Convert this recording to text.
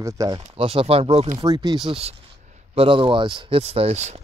Leave it there. Unless I find broken free pieces, but otherwise it stays.